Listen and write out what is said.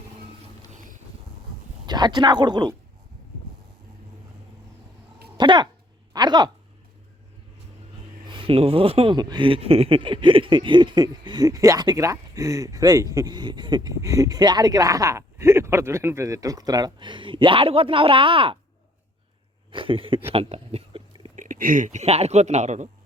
చాచి నా కొడుకులు. పటా ఆడుకో నువ్వు. యాడికి రా రేయ్, యాడికి రా. వాడు చూడండి ఫ్రెండ్స్ ఎట్టు ఉరుకుతున్నాడు. యాడికి పోతున్నావురా అంట, యాడికి పోతున్నావు?